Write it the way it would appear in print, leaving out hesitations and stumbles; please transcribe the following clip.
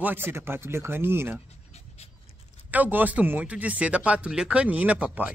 Gosta de ser da Patrulha Canina? Eu gosto muito de ser da Patrulha Canina, papai.